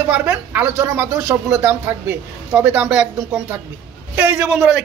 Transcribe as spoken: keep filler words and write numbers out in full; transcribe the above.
পারবেন। আলোচনার মাধ্যমে সবগুলো দাম থাকবে, তবে দামটা একদম কম থাকবে। এই যে বন্ধুরা।